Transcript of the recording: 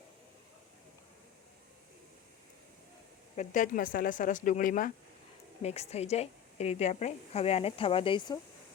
બધા જ મસાલા સરસ ડુંગળીમાં મિક્સ થઈ જાય એ રીતે આપણે હવે આને થવા દઈશું.